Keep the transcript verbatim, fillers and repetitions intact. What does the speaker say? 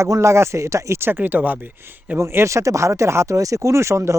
আগুন লাগাছে এটা ইচ্ছাকৃতভাবে এবং এর সাথে ভারতের হাত রয়েছে, কোনো সন্দেহ।